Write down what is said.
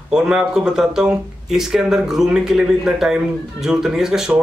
और मैं आपको बताता हूँ इसके अंदर ग्रूमिंग के लिए भी इतना टाइम जरूरत नहीं है, इसका शॉर्ट।